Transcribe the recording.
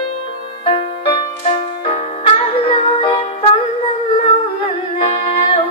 I've known it from the moment that.